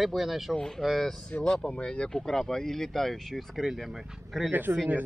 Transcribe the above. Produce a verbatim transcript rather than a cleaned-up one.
Рибу я знайшов е, з лапами, як у краба, і літаючою з крилями. Крилля сині.